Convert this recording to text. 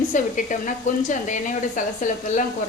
நிமிஷம் விட்டுட்டோம்னா கொஞ்சம் அந்த எண்ணெயோட சலசலப்பெல்லாம்.